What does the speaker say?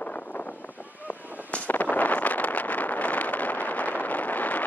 (no speech)